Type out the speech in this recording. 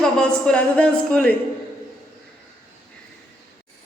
பாப்பா ஸ்கூல், அதுதான் ஸ்கூலு.